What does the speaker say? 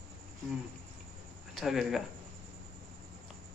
अच्छा लगेगा।